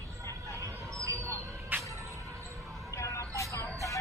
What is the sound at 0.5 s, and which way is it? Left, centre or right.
Vehicle, right.